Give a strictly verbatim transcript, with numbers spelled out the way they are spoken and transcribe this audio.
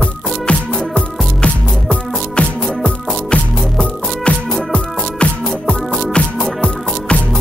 (no speech)